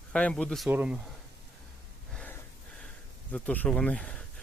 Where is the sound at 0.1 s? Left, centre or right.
Centre.